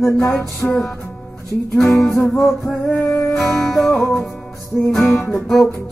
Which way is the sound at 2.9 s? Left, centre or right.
Left.